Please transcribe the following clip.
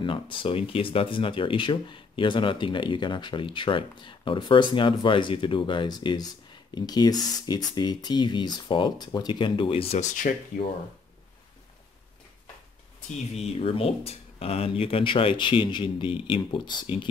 Not. So in case that is not your issue, here's another thing that you can actually try. Now the first thing I advise you to do, guys, is in case it's the TV's fault, what you can do is just check your TV remote and you can try changing the inputs. In